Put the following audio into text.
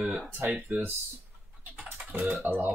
Type this allow.